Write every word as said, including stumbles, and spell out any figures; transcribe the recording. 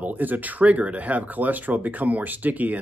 Is a trigger to have cholesterol become more sticky and